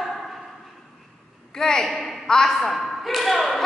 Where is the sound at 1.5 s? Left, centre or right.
Centre.